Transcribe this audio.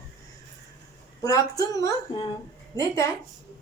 Bıraktın mı? Hı. Neden?